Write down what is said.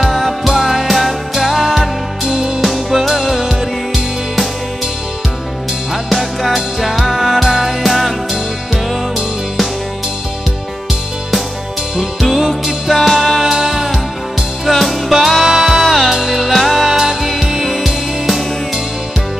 Apa yang kan ku beri? Adakah cara yang ku temui untuk kita kembali lagi?